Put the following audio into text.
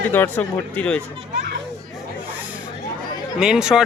দর্শক ভর্তি রয়েছে। Main shot.